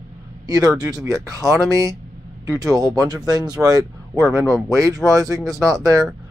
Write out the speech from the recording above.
Either due to the economy, due to a whole bunch of things, right? Where minimum wage rising is not there.